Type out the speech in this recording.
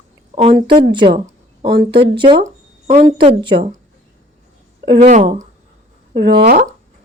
অন্তর্য, অন্তর্য, অন্তর্য। র, র।